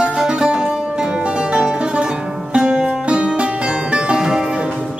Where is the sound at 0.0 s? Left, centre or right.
Centre.